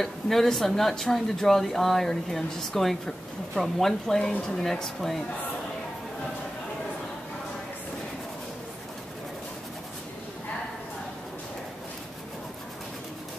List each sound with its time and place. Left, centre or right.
0.0 s speech: centre
4.2 s speech: centre
4.6 s speech: centre